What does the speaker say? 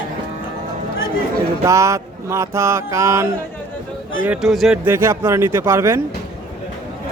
এই যে দাঁত, মাথা, কান A to Z দেখে আপনারা নিতে পারবেন।